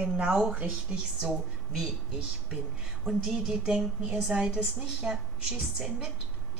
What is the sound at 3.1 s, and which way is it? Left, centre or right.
A woman's voice, centre.